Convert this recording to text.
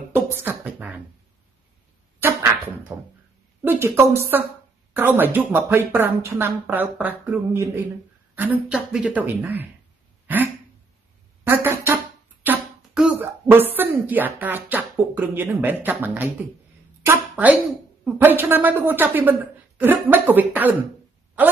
ទប់ស្កាត់ឲ្យបាន ចាប់អាធំធំ ដូចជាកូនសិស្សក្រោមអាយុ25ឆ្នាំប្រើប្រាស់គ្រឿងញៀនអីហ្នឹង អាហ្នឹងចាប់វាទៅឯណាហ៎? តើការចាប់គឺបើសិនជាអាការចាប់ពួកគ្រឿងញៀនហ្នឹងមិនមែនចាប់មួយថ្ងៃទេ ចាប់ឯង20ឆ្នាំហើយ មិនក៏ចាប់ពីមិនរឹតមិនក៏វាកើន។